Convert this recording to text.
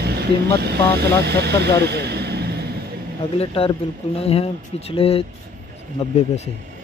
कीमत 5,70,000 रुपये। अगले टायर बिल्कुल नहीं है, पिछले 90 पैसे।